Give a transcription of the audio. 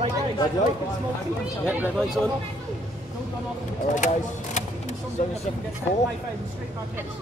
Red light. Yep, red light's on. Alright guys, 774.